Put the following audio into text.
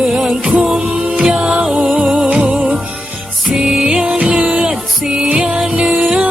องคุ้มเยา เสียเลือดเสียเนื้อ